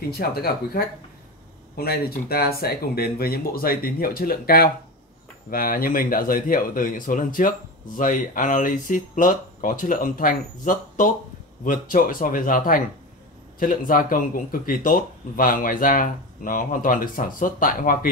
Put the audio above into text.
Kính chào tất cả quý khách. Hôm nay thì chúng ta sẽ cùng đến với những bộ dây tín hiệu chất lượng cao. Và như mình đã giới thiệu từ những số lần trước, dây Analysis Plus có chất lượng âm thanh rất tốt, vượt trội so với giá thành. Chất lượng gia công cũng cực kỳ tốt và ngoài ra nó hoàn toàn được sản xuất tại Hoa Kỳ.